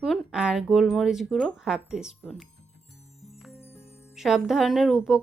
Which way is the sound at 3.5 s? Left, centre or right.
Centre.